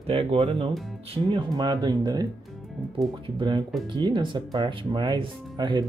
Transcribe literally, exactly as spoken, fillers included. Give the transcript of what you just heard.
Até agora não tinha arrumado ainda, né? Um pouco de branco aqui nessa parte mais arredondada.